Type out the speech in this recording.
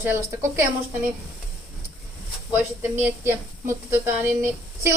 Sellaista kokemusta, niin voi sitten miettiä. Mutta niin.